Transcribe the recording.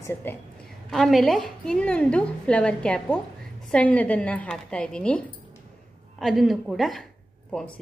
ಅನಿಸುತ್ತೆ. ಆಮೇಲೆ ಇನ್ನೊಂದು ಫ್ಲವರ್ ಕ್ಯಾಪು ಸಣ್ಣದನ್ನು ಹಾಕ್ತಾಯಿದ್ದೀನಿ, ಅದನ್ನು ಕೂಡ ಪೋಣಿಸಿ.